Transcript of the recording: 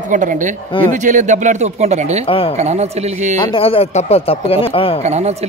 ఒప్పుకుంటారండి, ఎందుకు చేయలేదు దెబ్బలాడితే ఒప్పుకుంటారండి. కానీ అన్న చెల్లెలకి అంటే అది తప్పుగానే. కానీ అన్న చెల్లె.